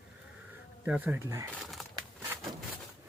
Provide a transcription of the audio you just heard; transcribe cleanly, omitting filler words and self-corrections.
त्या साईडला आहे.